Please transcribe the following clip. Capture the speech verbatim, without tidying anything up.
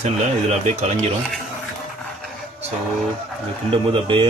இல்லை, இதில் அப்படியே கலங்கிரும். ஸோ இதை கிண்டும் போது அப்படியே.